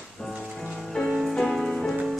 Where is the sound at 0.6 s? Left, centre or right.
Centre.